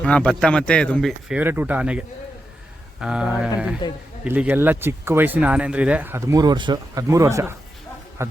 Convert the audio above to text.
ಹಾಂ, ಭತ್ತ ಮತ್ತು ದುಂಬಿ ಫೇವ್ರೇಟ್ ಊಟ ಆನೆಗೆ. ಇಲ್ಲಿಗೆಲ್ಲ ಚಿಕ್ಕ ವಯಸ್ಸಿನ ಆನೆ ಅಂದ್ರೆ ಇದೆ. 13 ವರ್ಷ, 13 ವರ್ಷ.